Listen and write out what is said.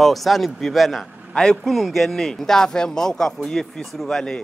Ɔ, sani bi bɛ na, a ye kunun kɛ ne ye. N t'a fɛ maaw k'a fɔ i ye fisiriwale ye.